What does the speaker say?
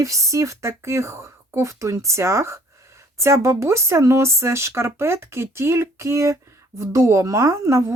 Всі в таких ковтунцях. Ця бабуся носить шкарпетки тільки вдома, на